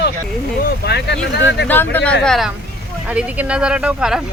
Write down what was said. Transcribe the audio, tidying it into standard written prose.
কি দুর্দান্ত নাজারা, আর এদিকে নাজারাটাও খারাপ।